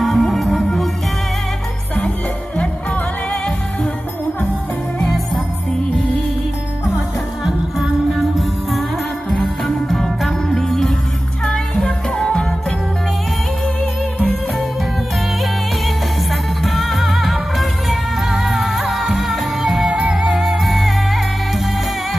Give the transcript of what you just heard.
ผู้แก่สายเลือดพ่อแลคือผู้ฮักแท้ศักดิ์ศรี พ่อทางทางนำพากระกำขอกำดีชัยภูมิถิ่นนี้ ศรัทธาพระยา